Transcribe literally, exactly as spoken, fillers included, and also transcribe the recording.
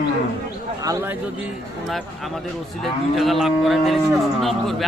আল্লাহ যদি ওনার আমাদের ওসিলে দুই টাকা লাভ করে, তাহলে কিন্তু সুনাম করবে।